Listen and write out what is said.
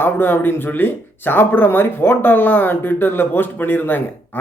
சாப்பிடுவேன் அப்படின்னு சொல்லி சாப்பிட்ற மாதிரி ஃபோட்டோலாம் ட்விட்டரில் போஸ்ட் பண்ணியிருந்தாங்க.